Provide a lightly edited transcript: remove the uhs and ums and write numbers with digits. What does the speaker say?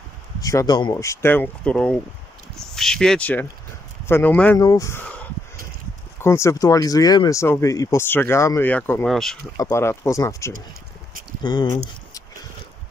Świadomość, tę, którą w świecie fenomenów konceptualizujemy sobie i postrzegamy jako nasz aparat poznawczy.